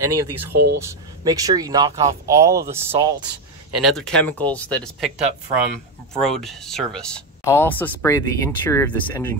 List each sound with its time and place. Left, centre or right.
0.1 s speech: right
0.7 s speech: centre
3.8 s speech: centre
6.1 s speech: centre